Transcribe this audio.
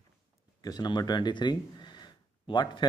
Question number 23, what